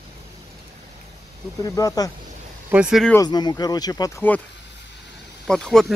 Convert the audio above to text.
Тут, ребята, по-серьезному, короче, подход. Подход.